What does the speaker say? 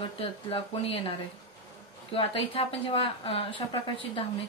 गटातला कोणी येणार आहे किंवा आता इथे आपण जेव्हा अशा प्रकारची धावणे.